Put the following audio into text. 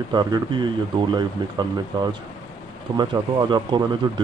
Target भी यही है 2 लाइव निकालने का आज। तो मैं चाहता हूँ आज आपको मैंने जो